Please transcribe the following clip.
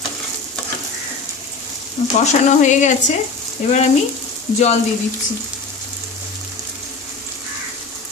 কষানো হয়ে গেছে, এবার আমি জল দিয়ে দিচ্ছি।